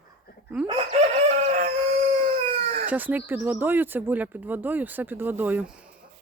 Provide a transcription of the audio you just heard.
М? Часник під водою, цибуля під водою, все під водою.